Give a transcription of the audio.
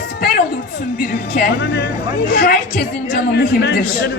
Siper olur tüm bir ülke. Herkesin canı mühimdir.